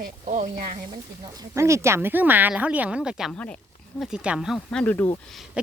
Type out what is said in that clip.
ก็เอายาให้มันกินเนาะ มันสิจำนี่คือหมาแหล้วเขาเลี้ยงมันก็จำเขาได้มันก็สิจำเฮามาดูดู